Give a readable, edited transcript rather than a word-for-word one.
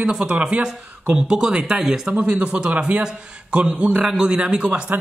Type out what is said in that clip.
Viendo fotografías con poco detalle, estamos viendo fotografías con un rango dinámico bastante